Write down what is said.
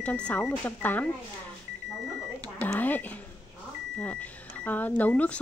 160, 180. Đấy. Đấy. Nấu nước.